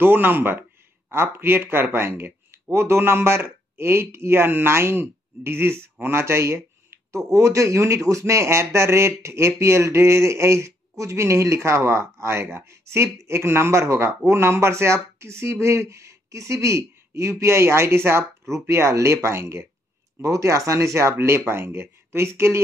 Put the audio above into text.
दो नंबर आप क्रिएट कर पाएंगे। वो दो नंबर 8 या 9 डिजिट होना चाहिए। तो वो जो यूनिट उसमें @APL कुछ भी नहीं लिखा हुआ आएगा, सिर्फ एक नंबर होगा। वो नंबर से आप किसी भी UPI ID से आप रुपया ले पाएंगे, बहुत ही आसानी से आप ले पाएंगे। तो इसके लिए।